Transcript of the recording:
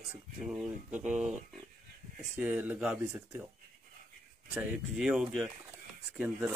सकते हो, इधर ऐसे लगा भी सकते हो। अच्छा, एक ये हो गया, इसके अंदर।